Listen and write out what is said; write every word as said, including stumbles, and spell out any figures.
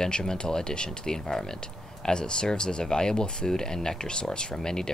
Detrimental addition to the environment, as it serves as a valuable food and nectar source for many different.